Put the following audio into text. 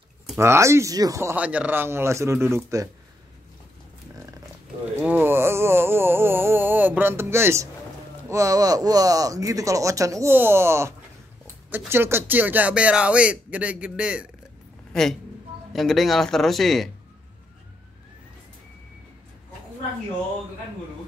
Ayo, nyerang malah suruh duduk teh. Wah, wah, wah, wah, wah, berantem guys. Wah, wah, wah, gitu kalau Ocon. Wah, kecil-kecil cabai rawit, gede-gede. Yang gede ngalah terus sih. Kok kurang yo, kan guru.